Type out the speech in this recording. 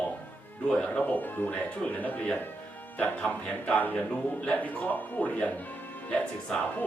ด้วยระบบดูแลช่วยเหลือนักเรียน จัดทำแผนการเรียนรู้และวิเคราะห์ผู้เรียน และศึกษาผู้